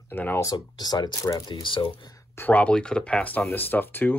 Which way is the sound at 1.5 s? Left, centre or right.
Left.